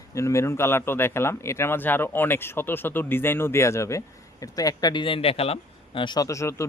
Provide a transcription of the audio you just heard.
জন্য মেরুন কালারটাও দেখালাম। এটার মাঝে আরও অনেক শত শত ডিজাইনও দেওয়া যাবে। এটা তো একটা ডিজাইন দেখালাম, শত শত।